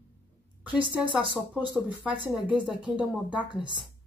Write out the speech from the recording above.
Christians are supposed to be fighting against the kingdom of darkness.